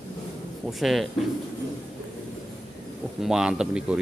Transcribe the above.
Ose. Mantap ini.